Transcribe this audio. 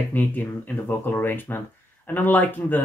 Technique in the vocal arrangement, and I'm liking the